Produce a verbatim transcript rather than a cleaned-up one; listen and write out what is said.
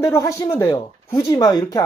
대로 하시면 돼요. 굳이 막 이렇게.